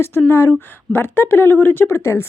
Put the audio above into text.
చేస్తున్నారు. భర్త పిల్లల గురించి ఇప్పుడు తెలుసు.